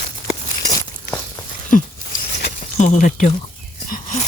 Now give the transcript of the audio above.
มองละดอก